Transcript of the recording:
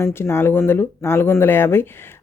నుంచి 400, 450.